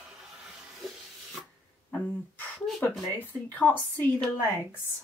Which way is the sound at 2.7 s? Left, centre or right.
Centre.